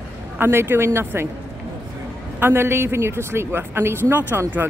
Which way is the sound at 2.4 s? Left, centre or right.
Right.